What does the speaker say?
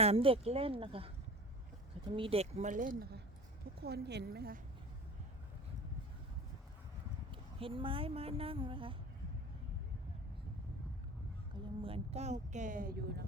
ามเด็กเล่นนะคะ ก็จะมีเด็กมาเล่นนะคะ ทุกคนเห็นไหมคะ เห็นไม้ไม้นั่งไหมคะ ก็ยังเหมือนเก่าแก่อยู่นะ